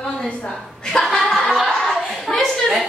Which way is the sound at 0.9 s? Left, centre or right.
Centre.